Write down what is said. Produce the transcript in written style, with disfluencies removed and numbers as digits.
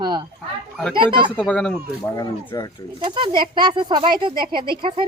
আরেকটা হইতাছে তো বাগানের মধ্যে। বাগানের ভিতরে আরেকটা। এটা তো দেখতে আছে, সবাই তো দেখে দেখা।